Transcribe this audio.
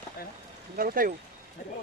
Karoon tayo.